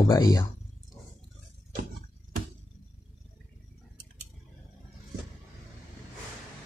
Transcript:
الكهربائية.